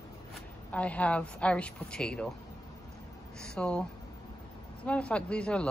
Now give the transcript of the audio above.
I have Irish potato. So, as a matter of fact, these are